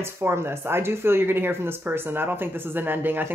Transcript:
Transform this. I do feel you're going to hear from this person. I don't think this is an ending. I think